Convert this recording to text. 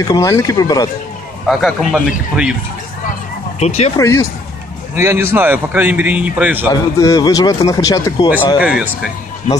Комунальники прибирати? А как коммунальники проедут? Тут є проїзд. Ну, я не знаю, по крайней мере, они не проезжают. А ви живете на Хрещатику? На Сеньковецкой. На